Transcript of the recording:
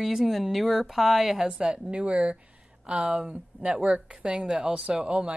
Using the newer Pi, it has that newer network thing that also, oh my